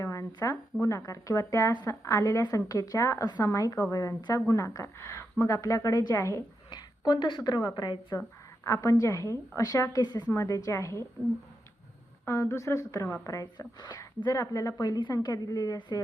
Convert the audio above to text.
अवयवांचा गुणाकार किंवा त्या आलेल्या संख्येच्या असामायिक अवयवांचा गुणाकार. मग आपल्याकडे जे आहे कोणतं सूत्र वापरायचं? आपण जे आहे अशा केसेसमध्ये जे आहे दुसरं सूत्र वापरायचं. जर आपल्याला पहिली संख्या दिलेली असेल.